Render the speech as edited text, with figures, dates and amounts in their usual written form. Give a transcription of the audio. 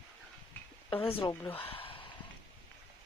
Але зроблю.